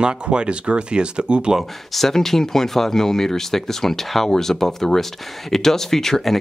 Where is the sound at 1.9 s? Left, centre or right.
Centre.